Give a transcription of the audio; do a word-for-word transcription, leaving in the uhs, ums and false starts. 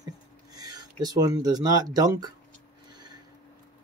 This one does not dunk.